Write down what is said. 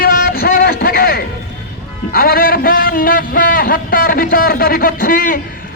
সমাবেশ থেকে আমাদের বোন নাজমা হত্যার বিচার দাবি করছি।